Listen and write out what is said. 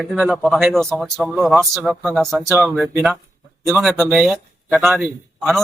2015వ సంవత్సరంలో రాష్ట్ర వ్యాప్తంగా సంచలనం రేపిన దివంగత మేయర్ కటారి.